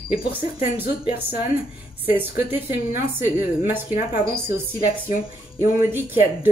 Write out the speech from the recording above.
Et pour certaines autres personnes, c'est ce côté féminin, masculin, pardon, c'est aussi l'action. Et on me dit qu'il y a de